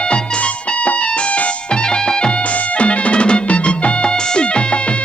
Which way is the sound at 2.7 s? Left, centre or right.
Left.